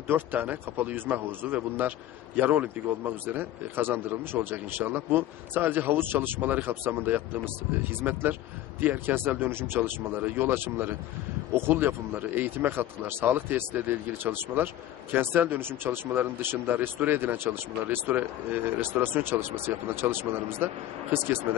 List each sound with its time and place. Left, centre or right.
0.1 s a man's voice: right